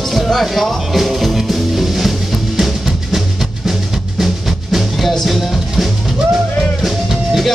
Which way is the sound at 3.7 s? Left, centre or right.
Centre.